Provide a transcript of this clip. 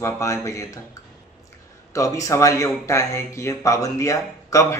5 बजे तक। तो अभी सवाल ये उठता है कि ये पाबंदियाँ कब।